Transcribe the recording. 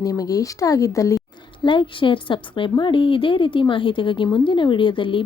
ನಿಮಗೆ ಇಷ್ಟ ಆಗಿದ್ದಲ್ಲಿ like, share, subscribe ಮಾಡಿ. ಇದೇ ರೀತಿ ಮಾಹಿತಿಗಾಗಿ ಮುಂದಿನ ವಿಡಿಯೋದಲ್ಲಿ.